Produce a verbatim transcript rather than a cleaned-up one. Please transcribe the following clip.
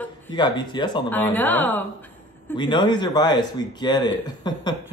You got B T S on the mind, I know. Bro. We know he's your bias. We get it.